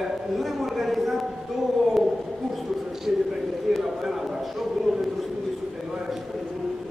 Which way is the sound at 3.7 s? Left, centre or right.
Centre.